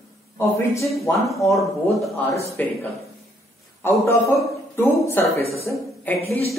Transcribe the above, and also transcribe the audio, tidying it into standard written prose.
of which one or both are spherical. Out of two surfaces, at least